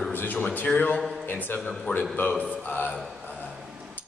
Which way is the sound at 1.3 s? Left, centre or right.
Left.